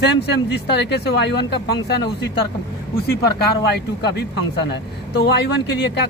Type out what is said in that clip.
Same same जिस तरीके से y1 का फंक्शन है उसी प्रकार y2 का भी फंक्शन है। तो y1 के लिए क्या